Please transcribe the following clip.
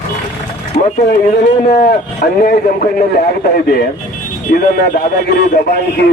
ಮತ್ತು ಇದನ್ನೇನ ಅನ್ಯಾಯ ಜಮಖಂಡಿನಲ್ಲಿ ಆಗ್ತಾ ಇದೆ, ಇದನ್ನ ದಾದಾಗಿರಿ, ದಬಾಂಕಿ.